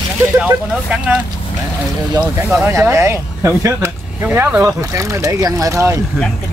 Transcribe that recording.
Cắn vô có nước cắn á. Vô cắn con nó nhầm vậy. Không chết rồi. Không ngáp được. Cắn nó để găng lại thôi.